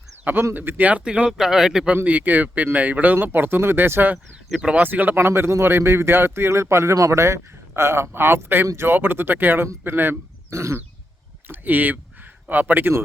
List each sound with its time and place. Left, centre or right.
0.5 s speech: right
0.9 s speech: right
1.3 s speech: centre
2.0 s speech: right
4.4 s speech: centre
4.7 s speech: right
5.1 s a man's voice: right
6.9 s speech: right
7.8 s speech: right
8.6 s a man's voice: right
8.9 s speech: right
10.5 s a man's voice: right
11.4 s speech: right